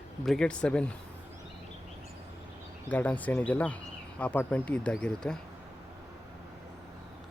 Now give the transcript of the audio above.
Brigade 7 gardens ಏನಿದೆಯಲ್ಲ, apartment ಇದ್ದಾಗಿರುತ್ತೆ.